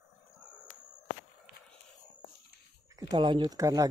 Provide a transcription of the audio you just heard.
Kita lanjutkan lagi.